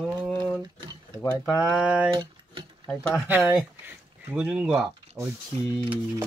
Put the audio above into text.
아이고, 하이파이. 하이파이. 누가 주는 거야? 옳지.